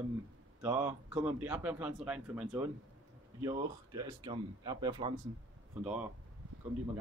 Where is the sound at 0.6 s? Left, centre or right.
Centre.